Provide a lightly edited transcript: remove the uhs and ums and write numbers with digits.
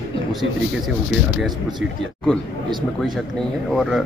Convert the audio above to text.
उसी तरीके से उनके अगेंस्ट प्रोसीड किया। बिल्कुल इसमें कोई शक नहीं है। और।